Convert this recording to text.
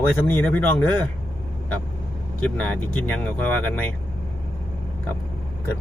ไว้สำนีนะพี่น้องเด้อ ครับคลิปหน้าที่กินหยังก็ค่อยว่ากันไหม ครับเกิด